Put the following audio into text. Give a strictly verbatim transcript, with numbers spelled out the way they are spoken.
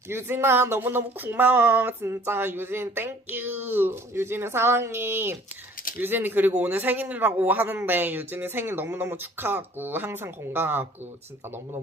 유진아, 너무너무 고마워. 진짜 유진 thank you. 유진이 사랑해. 유진이 그리고 오늘 생일이라고 하는데 유진이 생일 너무너무 축하하고 항상 건강하고 진짜 너무너무.